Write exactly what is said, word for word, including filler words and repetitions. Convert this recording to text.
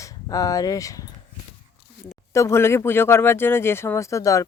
আর তো ভোলকে পুজো করবার জন্য যে সমস্ত দরকার।